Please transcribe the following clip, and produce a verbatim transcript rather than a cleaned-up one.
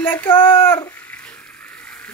Lekor.